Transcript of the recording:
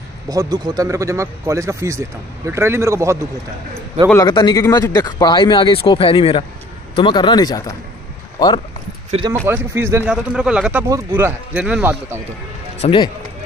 बहुत दुख होता है मेरे को जब मैं कॉलेज का फ़ीस देता हूँ, लिटरली मेरे को बहुत दुख होता है। मेरे को लगता नहीं, क्योंकि मैं देख पढ़ाई में आगे स्कोप है नहीं मेरा, तो मैं करना नहीं चाहता। और फिर जब मैं कॉलेज की फ़ीस देने जाता हूँ तो मेरे को लगता बहुत बुरा है, जेन्युइन बात बताऊँ तो, समझे।